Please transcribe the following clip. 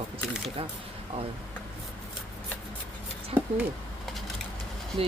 지금 제가 자꾸. 네.